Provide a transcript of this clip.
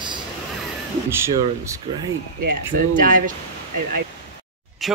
Insurance, great. Yeah, so Cool. dive. I.